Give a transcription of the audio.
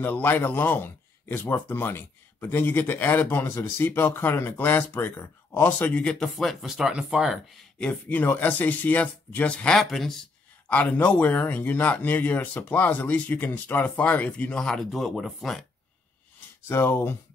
The light alone is worth the money. But then you get the added bonus of the seatbelt cutter and the glass breaker. Also, you get the flint for starting a fire. If, you know, SHTF just happens out of nowhere and you're not near your supplies, at least you can start a fire if you know how to do it with a flint. So